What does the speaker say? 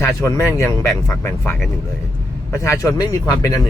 ชาชนแม่งยังแบ่งฝักแบ่งฝ่ายกันอยู่เลย ประชาชนไม่มีความเป็นอันหนึ่ง